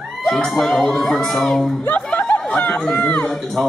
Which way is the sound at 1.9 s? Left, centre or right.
Left.